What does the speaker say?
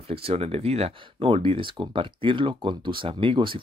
Reflexiones de vida. No olvides compartirlo con tus amigos y